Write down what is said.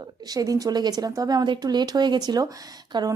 সেদিন চলে গেছিলাম। তবে আমাদের একটু লেট হয়ে গেছিলো, কারণ।